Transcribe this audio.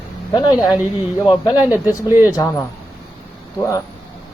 Backlight နဲ့ LED ဟို backlight နဲ့ display ရဲ့ကြားမှာသူက။